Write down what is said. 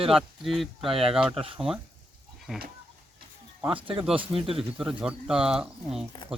রাত্রি প্রায় 11টার সময় 5 থেকে 10 মিনিটের ভিতরে ঝড়টা।